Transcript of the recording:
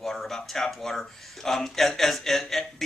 Water, about tap water, as